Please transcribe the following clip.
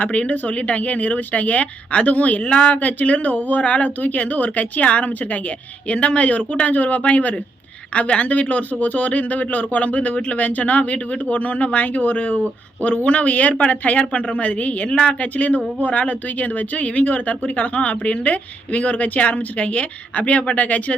அப்படின்ட்டு சொல்லிட்டாங்க, நிரூபிச்சிட்டாங்க. அதுவும் எல்லா கட்சியிலேருந்து ஒவ்வொரு ஆளை தூக்கி வந்து ஒரு கட்சியை ஆரம்பிச்சிருக்காங்க. எந்த மாதிரி ஒரு கூட்டாஞ்சோறு வைப்பான் இவர். அந்த வீட்டில் ஒரு சோறு, இந்த வீட்டில் ஒரு குழம்பு, இந்த வீட்டில் வெஞ்சனம், வீட்டு வீட்டுக்கு ஒன்று ஒன்று வாங்கி ஒரு ஒரு உணவு ஏற்பாடை தயார் பண்ணுற மாதிரி எல்லா கட்சியிலேருந்து ஒவ்வொரு ஆளை தூக்கி வந்து வச்சு இவங்க ஒரு தற்கொலை கழகம் அப்படின்ட்டு இவங்க ஒரு கட்சியை ஆரம்பிச்சிருக்காங்க. அப்படியாப்பட்ட கட்சியில்.